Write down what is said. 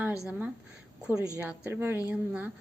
Her zaman koruyacaktır. Böyle yanına.